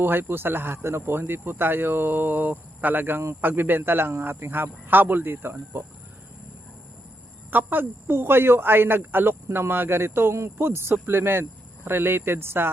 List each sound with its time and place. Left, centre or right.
0.0 s speech: right
7.5 s speech: right